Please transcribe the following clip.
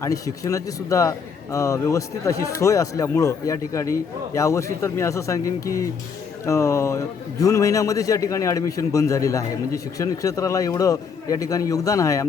आणि शिक्षणाचीसुद्धा व्यवस्थित अशी सोय असल्यामुळं या ठिकाणी यावर्षी तर मी असं सांगेन की जून महिन्यामध्येच या ठिकाणी ॲडमिशन बंद झालेलं आहे. म्हणजे शिक्षण क्षेत्राला एवढं या ठिकाणी योगदान आहे.